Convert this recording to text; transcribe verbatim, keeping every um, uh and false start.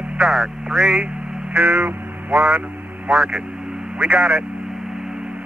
Start. Three, two, one, mark it. We got it.